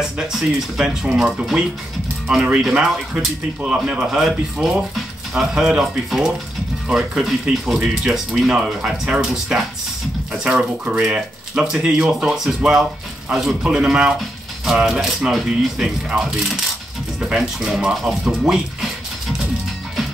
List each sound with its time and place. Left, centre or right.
0.2 s speech: centre
3.6 s speech: centre
13.6 s speech: centre